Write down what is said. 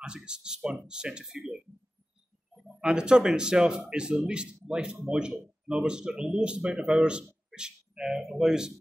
as it gets spun centrifugally. And the turbine itself is the least life module. In other words, it's got the lowest amount of hours, which allows